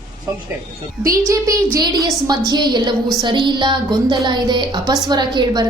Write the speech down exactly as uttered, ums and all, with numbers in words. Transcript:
ಸಂಸ್ಥೆ. BJP JDS ಮಧ್ಯೆ ಎಲ್ಲವೂ ಸರಿಯಿಲ್ಲ, ಗೊಂದಲ ಇದೆ, ಅಪಸ್ವರ ಕೇಳ್ಬರ್.